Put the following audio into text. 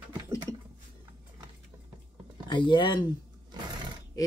Ayan.